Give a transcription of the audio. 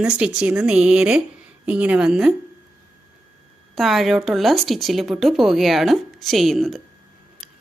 Stitch ചെയ്യുന്ന നേരെ ഇങ്ങനെ വന്ന് താഴോട്ടുള്ള സ്റ്റിച്ചിൽ പൊട്ട് പോവുകയാണ് ചെയ്യുന്നത്.